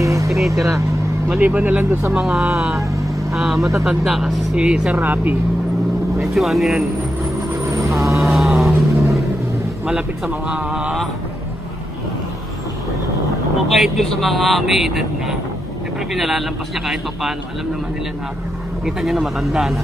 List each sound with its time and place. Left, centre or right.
0.0 s music: right
0.5 s speech: right
1.4 s speech: right
2.1 s speech: centre
2.8 s vehicle: right
3.3 s speech: centre
5.0 s speech: right
6.2 s speech: centre
7.5 s vehicle: right
8.2 s a sound: centre
9.8 s speech: centre
13.7 s speech: centre
18.9 s speech: centre